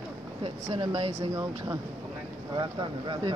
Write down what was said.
That's an amazing altar.